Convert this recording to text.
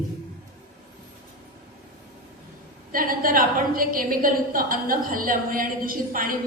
त्यानंतर आपण जे केमिकलयुक्त अन्न खाल्ल्यामुळे आणि दूषित पाणी.